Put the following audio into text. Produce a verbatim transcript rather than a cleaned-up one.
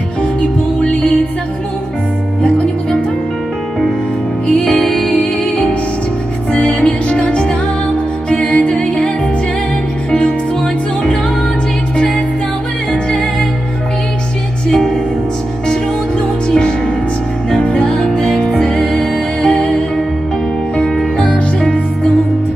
I po ulicach móc, jak oni mówią to? Iść. Chcę mieszkać tam, kiedy jest dzień, lub w słońcu brodzić przez cały dzień. W ich świecie być, wśród ludzi żyć, naprawdę chcę. Marzę, by stąd.